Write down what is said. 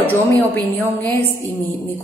Yo mi opinión es y mi